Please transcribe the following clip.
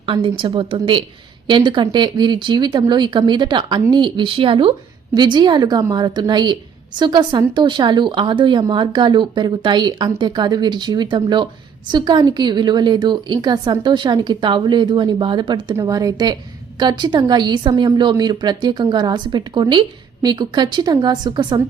అందించబోతుంది. ఎందుకంటే వీరి జీవితంలో ఇక మీదట అన్ని విషయాలు విజయాలుగా మారుతున్నాయి. సుఖ సంతోషాలు, ఆదాయ మార్గాలు పెరుగుతాయి. అంతేకాదు, వీరి జీవితంలో సుఖానికి విలువలేదు, ఇంకా సంతోషానికి తావులేదు అని బాధపడుతున్న వారైతే ఖచ్చితంగా ఈ సమయంలో మీరు ప్రత్యేకంగా రాసి పెట్టుకోండి. మీకు ఖచ్చితంగా సుఖ.